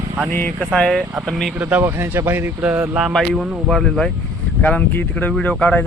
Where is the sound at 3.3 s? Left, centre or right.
Centre.